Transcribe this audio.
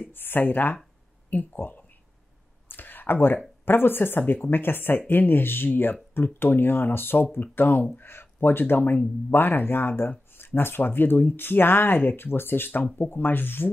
Sairá incólume. Agora, para você saber como é que essa energia plutoniana, Sol-Plutão, pode dar uma embaralhada na sua vida ou em que área que você está um pouco mais